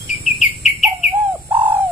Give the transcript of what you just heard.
(no speech)